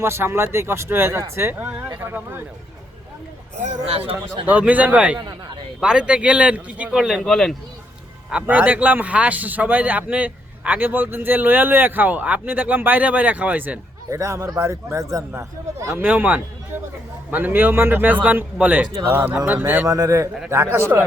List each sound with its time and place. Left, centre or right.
0.0 s a man's voice: right
4.4 s a man's voice: centre
6.9 s speech: centre
7.3 s speech: centre
8.3 s a man's voice: centre
14.1 s speech: right
16.0 s a man's voice: right
19.9 s speech: right